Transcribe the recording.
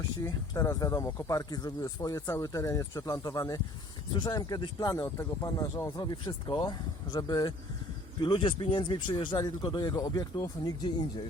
Teraz wiadomo, koparki zrobiły swoje, cały teren jest przeplantowany. Słyszałem kiedyś plany od tego pana, że on zrobi wszystko, żeby ludzie z pieniędzmi przyjeżdżali tylko do jego obiektów, nigdzie indziej.